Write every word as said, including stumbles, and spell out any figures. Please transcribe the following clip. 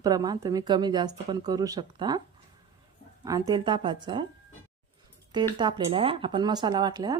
प्रमाण तुम्ही कमी जास्त पण करू शकता. आणि तेल तापायचं आहे. तेल तापलेलं आहे. आपण मसाला वाटला.